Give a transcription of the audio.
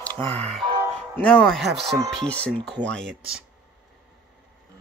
Ah, now I have some peace and quiet.